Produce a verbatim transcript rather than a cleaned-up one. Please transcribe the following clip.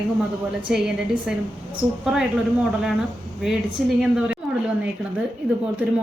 അതുപോലെ ചെയിന്റെ ഡിസൈനും സൂപ്പറായിട്ടുള്ളൊരു മോഡലാണ്. മേടിച്ചില്ലെങ്കിൽ എന്താ പറയുക, മോഡൽ വന്നേക്കണത് ഇതുപോലത്തെ ഒരു.